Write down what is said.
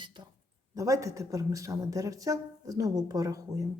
Так. Давайте тепер ми саме деревця знову порахуємо.